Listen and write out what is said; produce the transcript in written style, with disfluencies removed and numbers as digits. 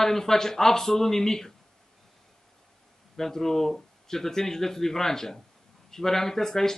Nu face absolut nimic pentru cetățenii județului Vrancea. Și vă reamintesc că aici